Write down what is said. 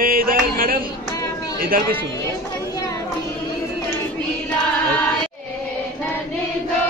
इधर मैडम, इधर भी सुनिए।